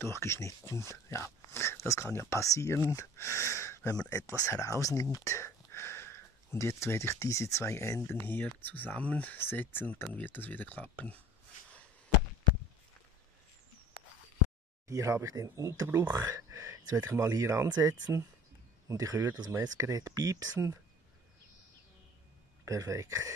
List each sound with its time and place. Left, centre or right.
0.0 s speech: left
14.9 s speech: right
17.6 s speech: right
18.9 s speech: right
22.7 s speech: right